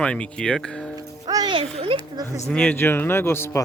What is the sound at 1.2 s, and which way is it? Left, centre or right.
Music, right.